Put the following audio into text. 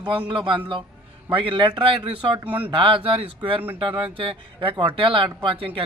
Bungalow बांदलो. मागीर लॅटरायट resort म्हूण 10,000 स्क्वेअर मिटराचें एक हॉटेल हाडपाचें केलें.